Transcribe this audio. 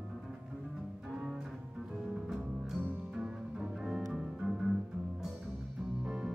(no speech)